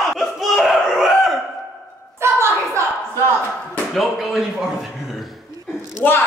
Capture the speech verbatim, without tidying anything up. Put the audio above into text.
There's blood everywhere! Stop walking, stop! Stop! Don't go any farther. Why?